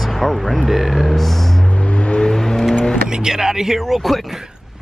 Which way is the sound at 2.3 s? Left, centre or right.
Centre.